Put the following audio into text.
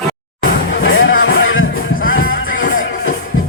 പേരാമ്പ്രയിലെ സ്ഥാനാർത്ഥികളുടെ.